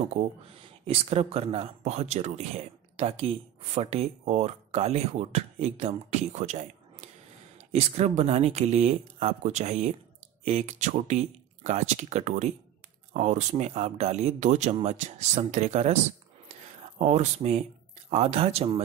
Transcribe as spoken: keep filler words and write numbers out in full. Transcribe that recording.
को स्क्रब करना बहुत ज़रूरी है ताकि फटे और काले होठ एकदम ठीक हो जाएं। स्क्रब बनाने के लिए आपको चाहिए एक छोटी कांच की कटोरी और उसमें आप डालिए दो चम्मच संतरे का रस और उसमें आधा चम्मच।